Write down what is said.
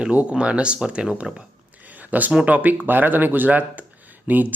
લોકમાનસ પર તેનો પ્રભાવ. 10મો ટોપિક, ભારત અને ગુજરાતની.